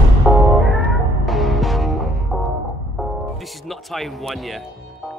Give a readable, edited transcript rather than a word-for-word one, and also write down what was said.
This is not tying 1 year.